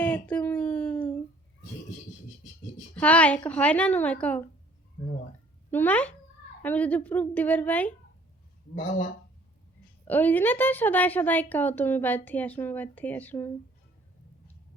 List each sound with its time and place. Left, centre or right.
0.0 s a sound: centre
2.9 s a woman's voice: centre
5.7 s a woman's voice: centre
8.7 s speech: left
10.1 s a woman's voice: centre